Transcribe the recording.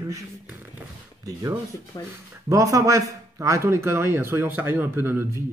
Dégueulasse. Bon, enfin bref, arrêtons les conneries, hein, soyons sérieux un peu dans notre vie.